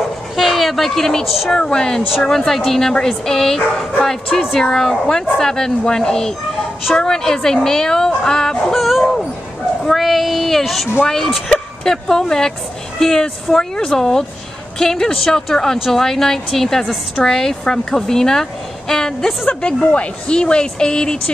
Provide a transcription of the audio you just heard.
Hey, I'd like you to meet Sherwin. Sherwin's ID number is A5201718. Sherwin is a male, blue, grayish white pit bull mix. He is 4 years old. Came to the shelter on July 19th as a stray from Covina. And this is a big boy. He weighs 82